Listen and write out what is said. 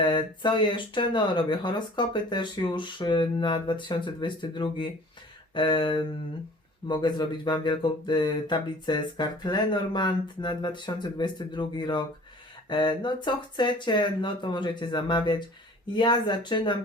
Co jeszcze? No, robię horoskopy też już na 2022. Mogę zrobić Wam wielką tablicę z kart Lenormand na 2022 rok. No co chcecie, no to możecie zamawiać. Ja zaczynam.